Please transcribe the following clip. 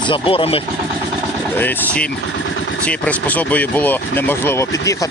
Заборами цією приспособою було неможливо під'їхати.